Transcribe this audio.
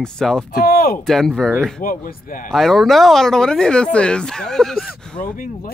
South to Denver. Wait, what was that? I don't know. I don't know what any of this is. That was a strobing light.